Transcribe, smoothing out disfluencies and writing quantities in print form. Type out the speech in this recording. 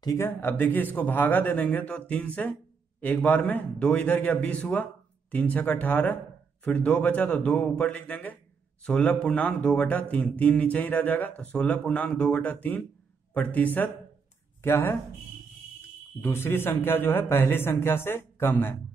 ठीक है, अब देखिए इसको भागा दे देंगे तो 3 से एक बार में 2 इधर गया 20 हुआ, 3 6 18, फिर 2 बचा तो 2 ऊपर लिख देंगे, 16.2/3, 3 नीचे ही रह जाएगा, तो 16.2/3% क्या है, दूसरी संख्या जो है पहली संख्या से कम है।